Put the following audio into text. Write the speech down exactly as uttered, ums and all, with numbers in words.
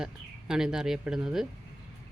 ആണ് ഇതറിയപ്പെടുന്നത്.